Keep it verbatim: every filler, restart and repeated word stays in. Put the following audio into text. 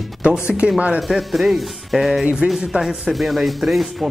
Então, se queimar até três, é, em vez de estar recebendo aí três.